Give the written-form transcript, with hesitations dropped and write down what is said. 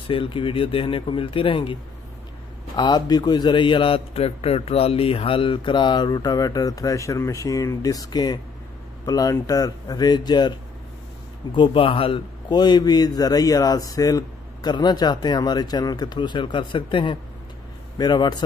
Cell की video देखने को मिलती रहेंगी। आप भी कोई ज़राई आलात, ट्रैक्टर, ट्राली, हल, करा, rotavator, thresher machine, डिस्कें, planter, razor, Gauba हल, कोई भी ज़राई आलात सेल करना चाहते हैं हमारे चैनल के थ्रू सेल कर सकते हैं। मेरा व्हाट्सएप।